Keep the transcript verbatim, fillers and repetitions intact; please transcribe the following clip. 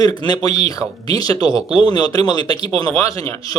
Цирк не поїхав. Більше того, клоуни отримали такі повноваження, що